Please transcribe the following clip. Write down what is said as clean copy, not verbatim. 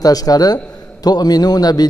Tashqari tu'minuna.